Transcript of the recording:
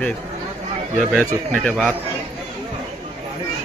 यह बैच उठने के बाद।